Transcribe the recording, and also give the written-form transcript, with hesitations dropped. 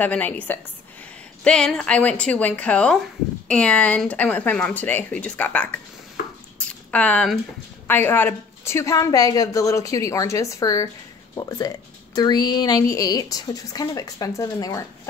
$7.96. Then I went to Winco, and I went with my mom today. We just got back. I got a 2-pound bag of the little cutie oranges for, what was it, $3.98, which was kind of expensive, and they weren't